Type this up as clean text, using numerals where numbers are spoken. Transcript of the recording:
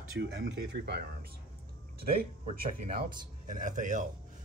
To MK3 Firearms. Today, we're checking out an FAL.